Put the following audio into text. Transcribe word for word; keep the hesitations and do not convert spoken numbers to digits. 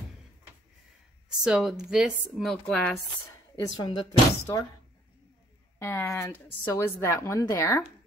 So this milk glass is from the thrift store, and so is that one there.